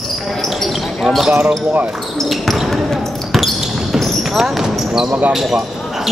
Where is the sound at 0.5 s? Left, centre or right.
Centre.